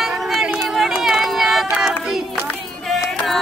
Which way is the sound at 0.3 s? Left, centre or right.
Centre.